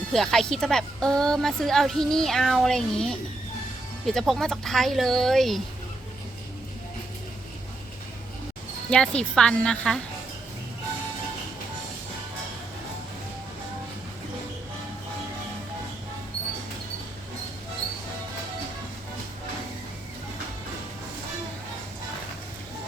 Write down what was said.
เผื่อใครคิดจะแบบ เออ มาซื้อเอาที่นี่เอาอะไรอย่างนี้ หรือจะพกมาจากไทยเลย ยาสีฟันนะคะ